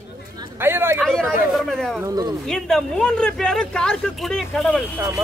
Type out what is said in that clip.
ஐயராகிய பிரம்மதேவன். இந்த மூன்று பேரும் காக்கக்கூடிய கடவுள்.